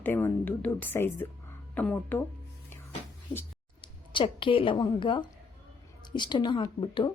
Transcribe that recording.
ಮತ್ತು ಒಂದು ದೊಡ್ಡ ಸೈಜ್ ಟೊಮೊಟೊ, ಚಕ್ಕೆ, ಲವಂಗ ಇಷ್ಟನ್ನು ಹಾಕಿಬಿಟ್ಟು.